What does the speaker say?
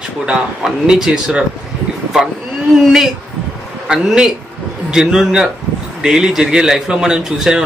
పూట అన్నీ చేస్తున్నారు. ఇవన్నీ అన్నీ జెన్యున్గా డైలీ జరిగే లైఫ్లో మనం చూసే.